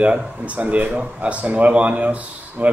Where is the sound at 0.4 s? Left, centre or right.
Right.